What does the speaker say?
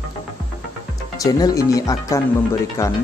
Channel ini akan memberikan